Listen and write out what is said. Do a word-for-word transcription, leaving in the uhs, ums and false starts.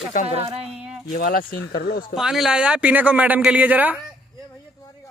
एक काम करो, ये वाला सीन कर लो उसको। पानी लाया जाए पीने को मैडम के लिए जरा।